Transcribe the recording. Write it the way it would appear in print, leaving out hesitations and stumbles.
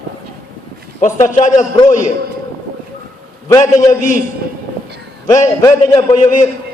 Постачання зброї, ведення військ, ведення бойових.